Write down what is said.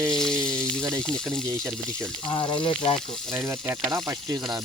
ఇది కూడా వేసింది ఇక్కడ నుంచి వేసారు బ్రిటిష్ వాళ్ళు. Railway track. Railway track కూడా ఫస్ట్ ఇక్కడ.